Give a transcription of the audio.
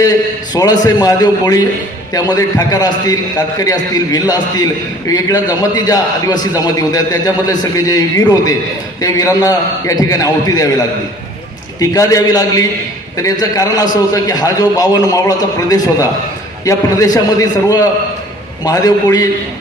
1600 महादेव कोळी, त्यामध्ये ठाकर असतील, कातकरी असतील, भिल्ल असतील, वेगवेगळ्या जमाती ज्या आदिवासी जमाती होत्या त्याच्यामध्ये सगळे जे वीर होते त्या वीरांना या ठिकाणी आहुती द्यावी लागली, टीका द्यावी लागली. तर याचं कारण असं होतं की हा जो 52 मावळाचा प्रदेश होता, या प्रदेशामध्ये सर्व महादेव कोळी.